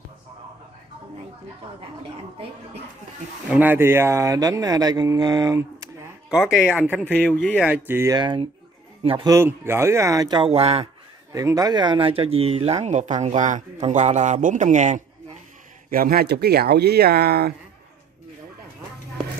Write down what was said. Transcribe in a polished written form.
Hôm nay chú cho gạo để ăn Tết. Hôm nay thì đến đây con có cái anh Khánh Phiêu với chị Ngọc Hương gửi cho quà. Thì con tới nay cho dì Láng một phần quà. Phần quà là 400 ngàn, gồm 20 cái gạo với.